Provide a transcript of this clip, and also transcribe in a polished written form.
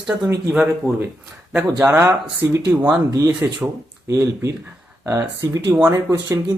তুমি কিভাবে করবে? দেখো, যারা CBT 1 দিয়ে এসেছো এএলপির, CBT 1-এর কোয়েশ্চেন।